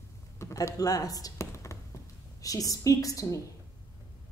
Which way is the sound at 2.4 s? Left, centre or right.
Left.